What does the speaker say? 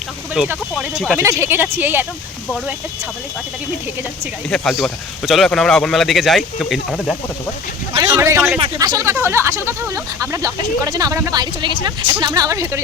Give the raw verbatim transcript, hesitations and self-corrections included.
তো কাকুকে বলছি, কাকু পরে দেবো। আমি ঠিক আছে। না ঢেকে যাচ্ছি, এই এত বড় একটা ছাগলের পাশে দাঁড়িয়ে আমি ঢেকে যাচ্ছি গাইস। হ্যাঁ, ফালতু কথা। তো চলো এখন আমরা অগন মেলার দিকে যাই। তো এই- আমাদের ব্যাগ কোথায় সবার? আসল কথা হলো আসল কথা হলো আমরা ব্লগটা শুরু করার জন্য আবার আমরা বাইরে চলে গেছিলাম, এখন আমরা আবার ভেতরে।